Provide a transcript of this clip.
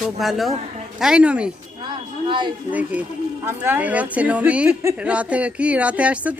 খুব ভালো। এই নমি, দেখি, এই হচ্ছে নমি। রথে কি রথে আসছো?